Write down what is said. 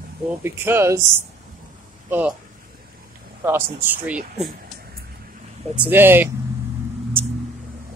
Well, because, oh, crossing the street. But today,